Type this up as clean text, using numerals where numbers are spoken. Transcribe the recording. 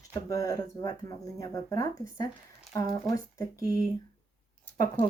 Щоб розвивати мовленнєвий апарат і все. Ось такий паковий.